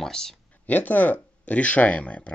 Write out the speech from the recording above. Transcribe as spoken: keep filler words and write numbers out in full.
Мазь. Это решаемая проблема.